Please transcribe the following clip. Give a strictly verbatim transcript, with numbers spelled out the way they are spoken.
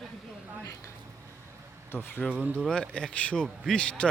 তো প্রিয় বন্ধুরা, একশো বিশ টাকা।